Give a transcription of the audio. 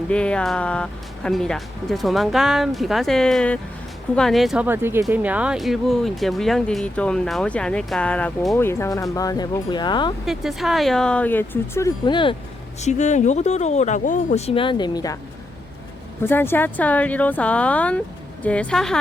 되어 갑니다. 이제 조만간 비과세 구간에 접어들게 되면 일부 이제 물량들이 좀 나오지 않을까라고 예상을 한번 해보고요. 세트 사하역의 주출입구는 지금 요도로라고 보시면 됩니다. 부산 지하철 1호선 이제 사하.